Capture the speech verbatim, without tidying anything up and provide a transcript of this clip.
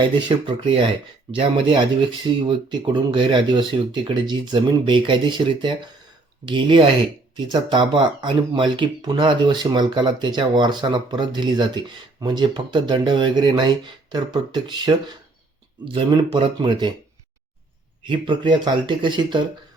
कायदेशीर प्रक्रिया आहे, ज्यामध्ये आदिवासी व्यक्तीकडून गैर आदिवासी व्यक्तीकडे जी जमीन बेकायदेशीररित्या गेली आहे, तिचा ताबा आणि मालकी पुन्हा आदिवासी मालकाला, त्याच्या वारसांना परत दिली जाते. म्हणजे फक्त दंड वगैरे नाही, तर प्रत्यक्ष जमीन परत मिळते. ही प्रक्रिया चालते कशी तर?